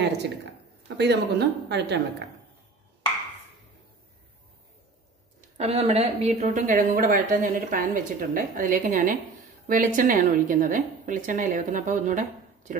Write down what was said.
അരച്ചെടുക്കാം. അപ്പോൾ ഇത് നമുക്കൊന്ന് വഴറ്റാൻ വെക്കാം. അപ്പോൾ നമ്മുടെ ബീട്രൂട്ടും കിഴങ്ങും കൂടെ വഴറ്റാൻ ഞാനൊരു പാൻ വെച്ചിട്ടുണ്ട്. അതിലേക്ക് ഞാൻ വെളിച്ചെണ്ണയാണ് ഒഴിക്കുന്നത്. വെളിച്ചെണ്ണയിലാണ് വെക്കുന്നത്. അപ്പോൾ ഒന്നുകൂടെ ഇച്ചിരി.